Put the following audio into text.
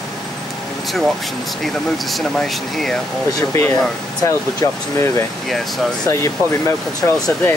There were two options, either move the Cinemation here or which would be a terrible job to move it. Yeah, so you put remote controls to this.